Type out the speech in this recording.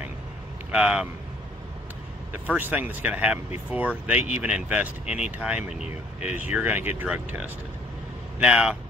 The first thing that's going to happen before they even invest any time in you is you're going to get drug tested. Now,